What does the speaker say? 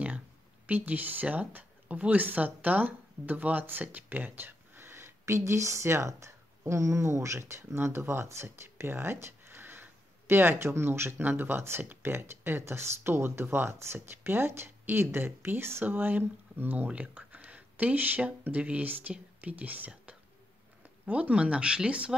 50, высота 25. 50 умножить на 25. 5 умножить на 25 это 125. И дописываем нолик. 1250. Вот мы нашли с вами.